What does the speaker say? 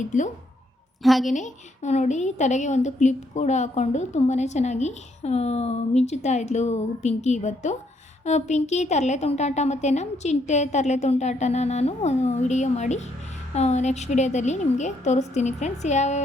ಇದ್ಲು. ಹಾಗೆಯೇ ನೋಡಿ, ತಲೆಗೆ ಒಂದು ಕ್ಲಿಪ್ ಕೂಡ ಹಾಕ್ಕೊಂಡು ತುಂಬಾ ಚೆನ್ನಾಗಿ ಮಿಂಚುತ್ತಾ ಇದ್ಲು ಪಿಂಕಿ ಇವತ್ತು. ಪಿಂಕಿ ತರಲೆ ತುಂಟಾಟ ಮತ್ತು ನಮ್ಮ ಚಿಂಟೆ ತರಲೆ ತುಂಟಾಟನ ನಾನು ವಿಡಿಯೋ ಮಾಡಿ ನೆಕ್ಸ್ಟ್ ವಿಡಿಯೋದಲ್ಲಿ ನಿಮಗೆ ತೋರಿಸ್ತೀನಿ ಫ್ರೆಂಡ್ಸ್. ಯಾವ.